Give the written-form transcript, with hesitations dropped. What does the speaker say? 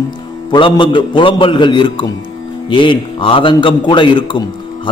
புலம்பல்கள் இருக்கும், ஏன் ஆதங்கம் கூட இருக்கும்.